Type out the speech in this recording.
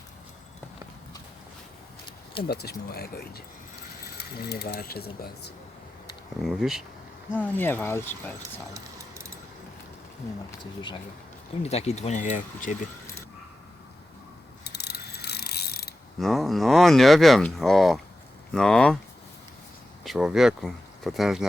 Chyba coś małego idzie. No nie walczy za bardzo. Tak mówisz? No nie walczy prawie wcale. Nie ma coś dużego. Pewnie taki dłoniak jak u ciebie. No, no, nie wiem. O, no. Człowieku, potężna.